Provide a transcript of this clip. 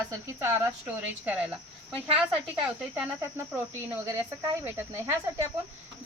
असेल की चारा स्टोरेज करायला, मग ह्यासाठी काय होतंय, त्यांना त्यातनं प्रोटीन वगैरे असं काही भेटत नाही. ह्यासाठी आपण